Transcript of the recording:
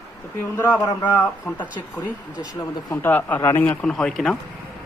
তো প্রিয় বন্ধুরা, আবার আমরা ফোনটা চেক করি যে আসলে আমাদের ফোনটা রানিং এখন হয় কিনা।